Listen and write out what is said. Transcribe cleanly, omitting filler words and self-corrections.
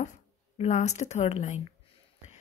Last third line.